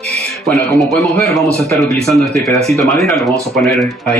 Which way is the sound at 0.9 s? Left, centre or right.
Centre.